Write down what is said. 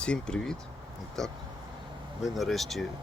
Всім привіт! І так, ми нарешті